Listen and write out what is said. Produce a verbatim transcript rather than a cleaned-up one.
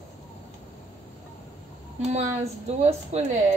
Umas duas colheres.